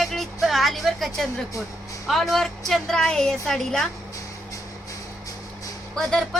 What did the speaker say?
वेगळी आली बरं का चंद्रकोर. ऑल ओव्हर चंद्र आहे या साडीला. पदर पण.